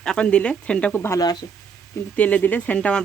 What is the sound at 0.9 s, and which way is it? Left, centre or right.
Speech, left.